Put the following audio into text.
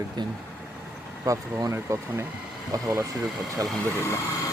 একদিন প্রাতঃভ্রমণের কথনে কথা বলার সুযোগ হচ্ছে, আলহামদুলিল্লাহ।